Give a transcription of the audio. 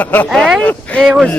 Eh? It was.